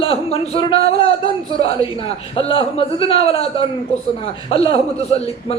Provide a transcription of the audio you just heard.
اللهم انصرنا ولا تنصر علينا، اللهم زدنا ولا تنقصنا، اللهم تسلط من.